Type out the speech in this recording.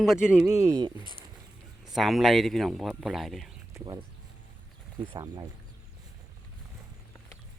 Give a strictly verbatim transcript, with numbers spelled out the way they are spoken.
หมดอยู่นี่มี สามไร่เด้พี่น้องบ่บ่หลายเด้ถือว่า มีสามไร่